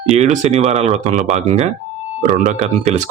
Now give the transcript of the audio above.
7 శనివారాల వ్రతంలో భాగంగా రెండో కథను తెలుసుకుందాం.